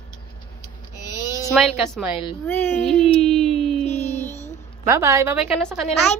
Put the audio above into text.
Smile ka, smile. Bye-bye. Bye-bye ka na sa kanila. Bye.